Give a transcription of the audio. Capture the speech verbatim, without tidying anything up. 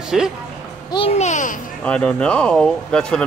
See? הנה. I don't know. That's for the.